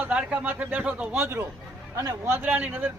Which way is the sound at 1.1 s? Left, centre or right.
Right.